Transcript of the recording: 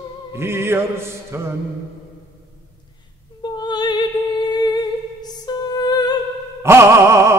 Eersten. By diesem.